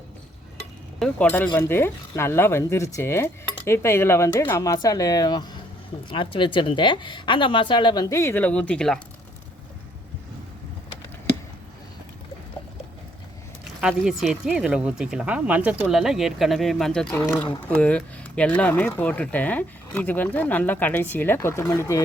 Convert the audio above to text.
குடல் வந்து நல்லா வந்துருச்சு. இப்போ இதில் வந்து நான் மசாலா அரைச்சி வச்சுருந்தேன். அந்த மசாலா வந்து இதில் ஊற்றிக்கலாம். அதையும் சேர்த்து இதில் ஊற்றிக்கலாம். மஞ்சத்தூளெல்லாம் ஏற்கனவே மஞ்சத்தூள், உப்பு எல்லாமே போட்டுட்டேன். இது வந்து நல்லா கடைசியில் கொத்தமல்லி.